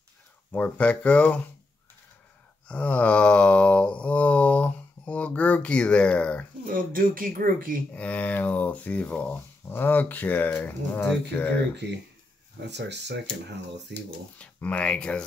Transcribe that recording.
Morpeko. Oh, a little Grookey there. A little Dookie Grookey. And a little Thievul. Okay. A little Dookie Grookey. That's our second holo Thievul. Mike has